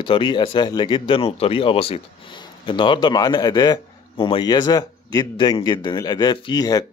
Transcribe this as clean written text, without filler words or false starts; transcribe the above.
بطريقة سهلة جدا وبطريقة بسيطة. النهاردة معانا أداة مميزة جدا جدا، الأداة فيها.